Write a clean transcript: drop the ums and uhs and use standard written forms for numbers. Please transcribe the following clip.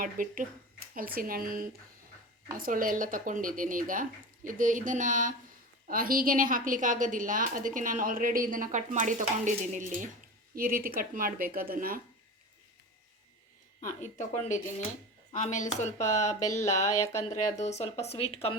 ಮಾಡಿಬಿಟ್ಟು ಹಲಸಿನ ಹಣ್ಣು ಸೊಳ್ಳೆ ಎಲ್ಲ ತಗೊಂಡಿದ್ದೀನಿ. ಈಗ ಇದನ್ನು ಹೀಗೇ ಹಾಕ್ಲಿಕ್ಕೆ ಆಗೋದಿಲ್ಲ, ಅದಕ್ಕೆ ನಾನು ಆಲ್ರೆಡಿ ಇದನ್ನು ಕಟ್ ಮಾಡಿ ತಗೊಂಡಿದ್ದೀನಿ. ಇಲ್ಲಿ ಈ ರೀತಿ ಕಟ್ ಮಾಡಬೇಕು ಅದನ್ನು. ಇದು ತಗೊಂಡಿದ್ದೀನಿ. ಆಮೇಲೆ ಸ್ವಲ್ಪ ಬೆಲ್ಲ, ಯಾಕಂದರೆ ಅದು ಸ್ವಲ್ಪ ಸ್ವೀಟ್ ಕಮ್ಮಿ.